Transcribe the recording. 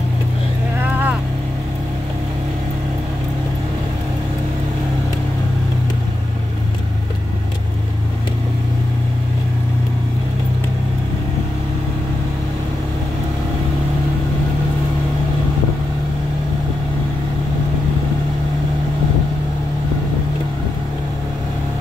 Yeah.